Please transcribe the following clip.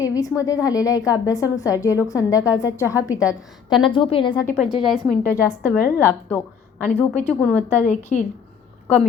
23मध्ये झालेल्या एका अभ्यासानुसार जे लोक संध्याकाळचा चहा पितात त्यांना झोप येण्यासाठी 45 मिनिटं जास्त वेळ लागतो आणि झोपेची गुणवत्ता देखील कमी.